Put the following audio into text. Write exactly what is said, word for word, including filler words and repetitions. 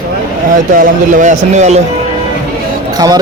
হ্যাঁ তো আলহামদুলিল্লাহ ভাই, আছেন নি ভালো? খামার।